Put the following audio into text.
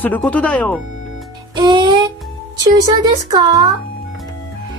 することだよ。注射ですか？